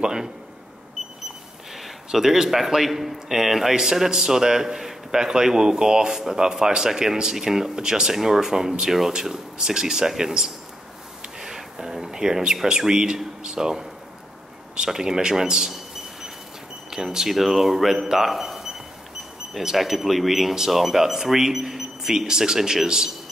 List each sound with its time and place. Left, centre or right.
0.0 s speech: right
1.0 s a sound: centre
2.1 s speech: centre
11.3 s a sound: centre
12.6 s speech: right
14.9 s speech: centre
16.9 s speech: centre
17.3 s a man's voice: centre
19.8 s speech: centre